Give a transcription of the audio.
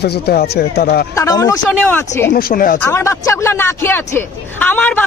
হেফাজতে আছে, তারা তারা অনশনেও আছে। অনশনে আছে। আমার বাচ্চাগুলা না খেয়ে আছে। আমার।